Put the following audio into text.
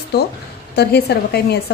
तर हे सर्व काही मी असं.